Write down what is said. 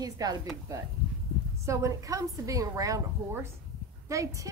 He's got a big butt. So when it comes to being around a horse, they